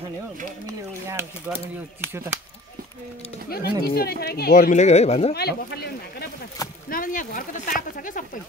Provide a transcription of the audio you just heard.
गर्मीले है भान्जा। यहाँ घरको त तातो छ क्या सबै।